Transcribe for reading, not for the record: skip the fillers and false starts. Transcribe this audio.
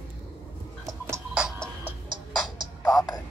Stop it.